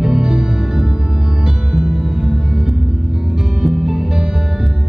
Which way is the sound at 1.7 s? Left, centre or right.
Right.